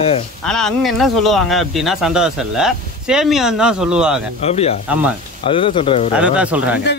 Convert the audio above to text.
ஆனா அங்க என்ன சொல்லுவாங்க அப்படின்னா சந்தவாசல்ல சேமியான்னு தான் சொல்லுவாங்க. அப்படியா? ஆமா, அதுதான் சொல்றாங்க. அதை தான் சொல்றாங்க.